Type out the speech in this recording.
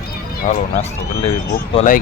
હાલો, નાસ્તો કરી લેવી, ભૂખ તો લાગી.